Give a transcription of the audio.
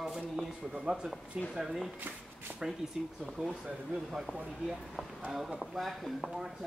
Vending units. We've got lots of sinks over there. Franke sinks, of course, so they're really high quality here. We've got black and white.